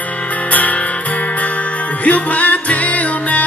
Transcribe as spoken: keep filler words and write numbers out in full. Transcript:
He'll buy down.